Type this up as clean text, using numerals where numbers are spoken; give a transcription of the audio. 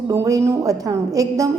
ડુંગળીનું અથાણું. એકદમ.